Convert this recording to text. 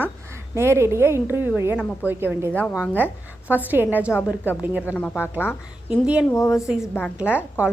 நேரடியாக இன்டர்வியூ வழியாக நம்ம போய்க்க வேண்டியதான். வாங்க, ஃபஸ்ட்டு என்ன ஜாப் இருக்குது அப்படிங்கிறத நம்ம பார்க்கலாம். இந்தியன் ஓவர்சீஸ் பேங்க்கில் கால்.